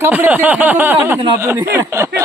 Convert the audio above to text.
कपड़े चेंज करतो ना आपण।